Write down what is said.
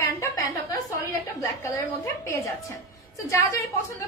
Pant আপনারা solid একটা black কালারের মধ্যে পেয়ে যাচ্ছেন। তো যার যার পছন্দ।